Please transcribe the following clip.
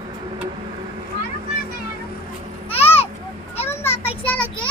ए मम्मा, पैसा लगे।